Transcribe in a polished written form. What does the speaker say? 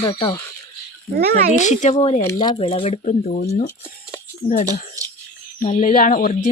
കേട്ടോ, പ്രതീക്ഷിച്ച പോലെയല്ല വിളവെടുപ്പും തോന്നുന്നു. ഇതാട്ടോ നല്ല ഇതാണ്.